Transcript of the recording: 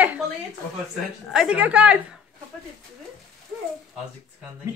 Baba sen Hadi Gökalp. Kapat hepsini. Azıcık tıkandın.